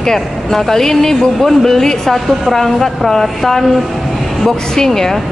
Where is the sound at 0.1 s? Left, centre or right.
Centre.